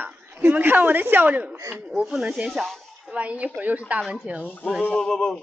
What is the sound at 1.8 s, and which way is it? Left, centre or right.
Speech, centre.